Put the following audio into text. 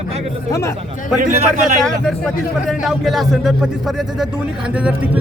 प्रतिस्पर्ध्याचा जर प्रतिस्पर्ध्याने डाव केला असेल तर प्रतिस्पर्ध्याचे जर दोन्ही खांदे जर टिकले.